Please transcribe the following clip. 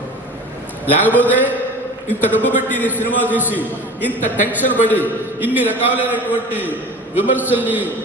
లేకపోతే ఇంత డబ్బు పెట్టి నీ సినిమా తీసి, ఇంత టెన్షన్ పడి, ఇన్ని రకాలైనటువంటి విమర్శల్ని.